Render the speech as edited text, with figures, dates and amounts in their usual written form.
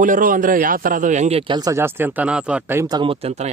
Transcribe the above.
Cooler ಅಂದ್ರೆ ಯಾವ ತರ ಅದು, ಹೆಂಗೆ ಕೆಲಸ ಜಾಸ್ತಿ ಅಂತನಾ ಅಥವಾ ಟೈಮ್ ತಗೊಂಬತ್ತೆ ಅಂತನಾ?